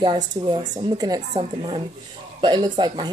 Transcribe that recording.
Guys too well, so I'm looking at something behind me. But it looks like my